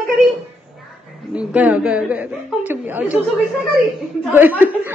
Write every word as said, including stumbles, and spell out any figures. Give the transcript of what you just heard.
करी? गया गया गया गया, चुप गया, चुप। किसने करी?